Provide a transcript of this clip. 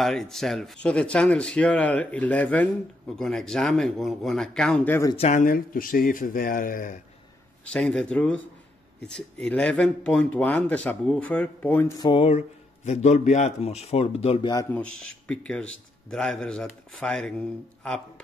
Itself. So the channels here are 11. We're going to examine, we're going to count every channel to see if they are saying the truth. It's 11.1 the subwoofer, 0.4 the Dolby Atmos, 4 Dolby Atmos speakers, drivers are firing up.